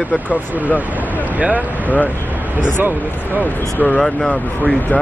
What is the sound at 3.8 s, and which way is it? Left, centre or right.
Speech, left.